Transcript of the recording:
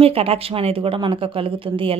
కటాక్షం అనేది కూడా మనకు కలుగుతుంది.